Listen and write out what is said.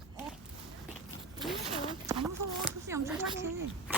안 무서워. 안 무서워. 수지 엄청 착해.